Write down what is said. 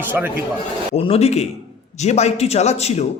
ঈশ্বরের কৃপা। অন্যদিকে যে বাইকটি চালাচ্ছিল।